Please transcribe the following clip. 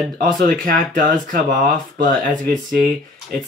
And also the cap does come off, but as you can see, it's